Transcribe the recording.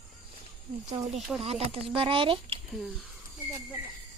जाऊ दे, हातातच बरं आहे रे.